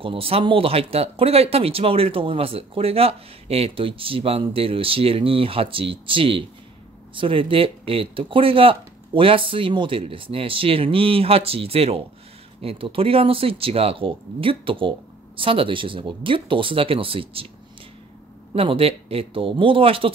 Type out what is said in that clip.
この3モード入った、これが多分一番売れると思います。これが、一番出る CL281。それで、これがお安いモデルですね。CL280。トリガーのスイッチが、こう、ギュッとこう、サンダーと一緒ですね。こう、ギュッと押すだけのスイッチ。なので、モードは一つ。